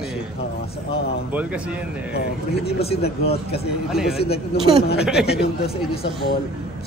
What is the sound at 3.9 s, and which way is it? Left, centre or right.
Speech, centre.